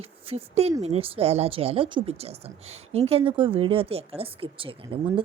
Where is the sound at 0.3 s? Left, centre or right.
Right.